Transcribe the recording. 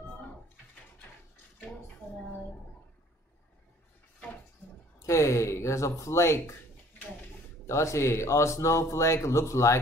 Looks like. 오케이. 그래서 flake. 네. 다같이 a snowflake looks like.